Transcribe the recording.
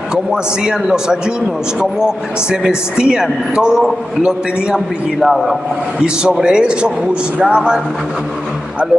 Cómo hacían los ayunos, cómo se vestían, todo lo tenían vigilado. Y sobre eso juzgaban a los